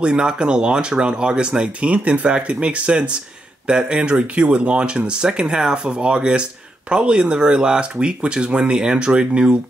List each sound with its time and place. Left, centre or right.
0.0 s speech: centre